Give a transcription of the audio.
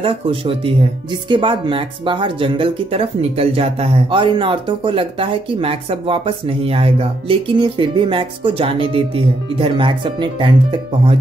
खुश होती है। जिसके बाद मैक्स बाहर जंगल की तरफ निकल जाता है और इन औरतों को लगता है कि मैक्स अब वापस नहीं आएगा, लेकिन ये फिर भी मैक्स को जाने देती है। इधर मैक्स अपने टेंट तक पहुंच